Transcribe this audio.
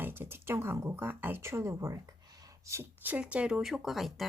이제 특정 광고가 actually work, 실제로 효과가 있다.